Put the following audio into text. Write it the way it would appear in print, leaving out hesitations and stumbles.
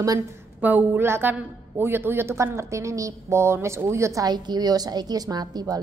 Zaman baheula kan uyut-uyut tuh kan ngertine Nippon, wis uyut saiki, yo saiki wis mati paling.